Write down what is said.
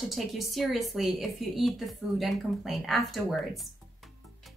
To take you seriously if you eat the food and complain afterwards.